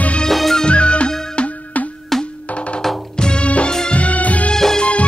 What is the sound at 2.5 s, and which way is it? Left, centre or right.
Music, left.